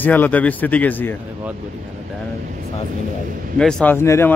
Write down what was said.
हालत है अभी, स्थिति कैसी है? अरे बहुत बुरी हालत है यार, सांस भी नहीं आ रही। गाइस, सांस नहीं आ रही।